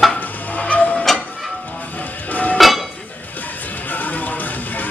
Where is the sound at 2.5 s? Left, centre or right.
Centre.